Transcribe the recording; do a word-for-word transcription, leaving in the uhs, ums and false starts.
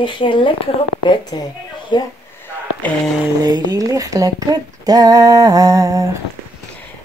Lig je lekker op bed, hè? Ja. En Lady ligt lekker daar.